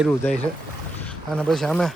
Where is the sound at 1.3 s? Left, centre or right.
Centre.